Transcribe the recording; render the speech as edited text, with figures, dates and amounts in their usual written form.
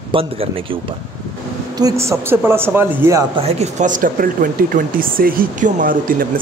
बंद करने के ऊपर। तो एक सबसे बड़ा सवाल ये आता है कि 1 अप्रैल 2020 से ही क्यों मारुति ने अपने